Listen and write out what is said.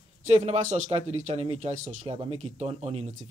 So if you never subscribe to this channel, make you try subscribe and make it turn on the notification.